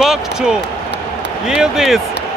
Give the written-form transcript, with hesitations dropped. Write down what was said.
Kokču, Yildiz.